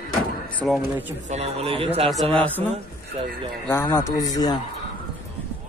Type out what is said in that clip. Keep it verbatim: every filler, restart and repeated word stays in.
Assalomu alaykum. Assalomu alaykum. Charchamayapsizmi? Rahmat, o'zizga ham.